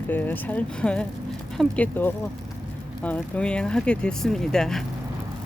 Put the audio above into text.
그 삶을 함께 또 동행하게 됐습니다.